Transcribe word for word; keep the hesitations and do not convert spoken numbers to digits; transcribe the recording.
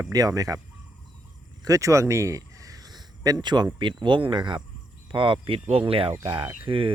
บเดียวไหมครับ คือช่วงนี้ เป็นช่วงปิดวงนะครับ พอปิดวงแล้วก็คือ